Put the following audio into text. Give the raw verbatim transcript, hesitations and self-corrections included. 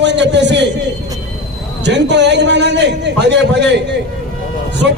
అని చెప్పేసి జెన్కో యాజమాన్యాన్ని పదే పదే.